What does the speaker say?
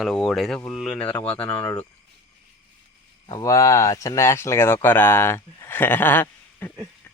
ఓడైతే full నిద్రపోతానే ఉన్నాడు. అబ్బా చిన్న యాక్షన్లు కదా ఒక్కరా.